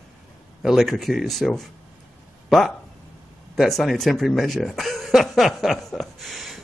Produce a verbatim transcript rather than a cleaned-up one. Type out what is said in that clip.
electrocute yourself. But that's only a temporary measure.